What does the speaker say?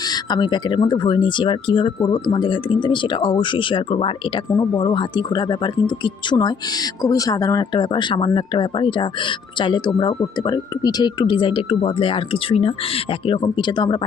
আমি প্যাকেটের মধ্যে ভরে নিয়েছি। এবার কীভাবে করবো তোমাদের কাছে কিন্তু আমি সেটা অবশ্যই শেয়ার করবো। আর এটা কোনো বড় হাতি ঘোড়া ব্যাপার কিন্তু কিচ্ছু নয়, খুবই সাধারণ একটা ব্যাপার, সামান্য একটা ব্যাপার। এটা চাইলে তোমরাও করতে পারো। একটু পিঠের একটু ডিজাইনটা একটু বদলায়, আর কিছুই না। একই রকম পিঠে তো আমরা।